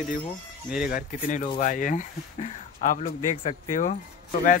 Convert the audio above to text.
देखो मेरे घर कितने लोग आए हैं, आप लोग देख सकते हो। तो वैसे।